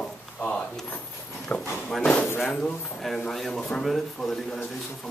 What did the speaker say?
Go. My name is Randall, and I am affirmative for the legalization for.